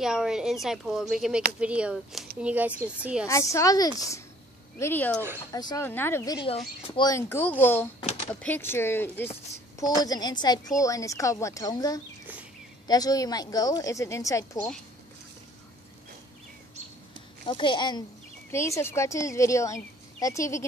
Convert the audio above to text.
Yeah, we're an inside pool, and we can make a video, and you guys can see us. I saw this video. I saw not a video. Well, in Google, a picture. This pool is an inside pool, and it's called Watonga. That's where you might go. It's an inside pool. Okay, and please subscribe to this video, and let's see if we can.